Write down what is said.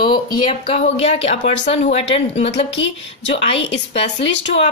तो ये आपका हो गया कि a person who attend, मतलब कि जो आई स्पेशलिस्ट हो।